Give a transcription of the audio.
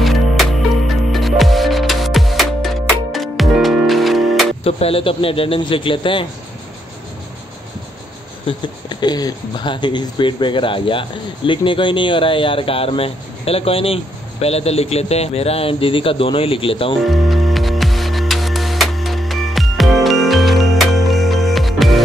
तो पहले तो अपने अटेंडेंस लिख लेते हैं। भाई स्पीड ब्रेकर आ गया, लिखने को ही नहीं हो रहा है यार कार में। चलो कोई नहीं, पहले तो लिख लेते हैं, मेरा एंड दीदी का दोनों ही लिख लेता हूँ।